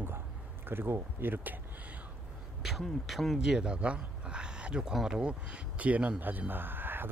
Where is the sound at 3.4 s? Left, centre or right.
Centre.